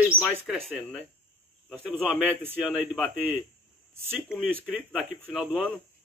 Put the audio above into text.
Vez mais crescendo, né? Nós temos uma meta esse ano aí de bater 5 mil inscritos daqui pro final do ano.